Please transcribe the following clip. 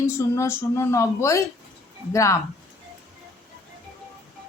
30090 গ্রাম।